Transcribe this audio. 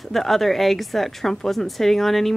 The other eggs that Trump wasn't sitting on anymore.